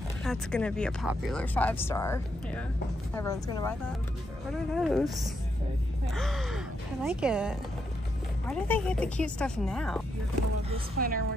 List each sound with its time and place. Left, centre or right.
0.2 s speech: centre
10.7 s a woman's voice: right